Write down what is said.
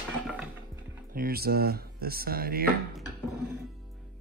Here's this side here.